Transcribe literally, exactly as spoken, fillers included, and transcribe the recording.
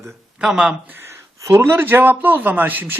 Tamam. Soruları cevapla o zaman Şimşek.